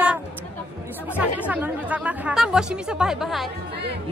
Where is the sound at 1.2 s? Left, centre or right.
Centre.